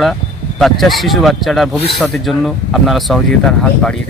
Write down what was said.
বাচ্চা শিশু বাচ্চাটার ভবিষ্যতের জন্য আপনারা সহযোগিতার হাত বাড়িয়ে।